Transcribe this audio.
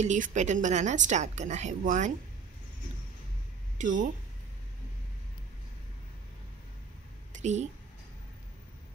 Leaf pattern बनाना start करना है। 1 2 3।